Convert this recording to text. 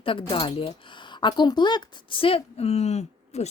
Так далі. А комплект це ось.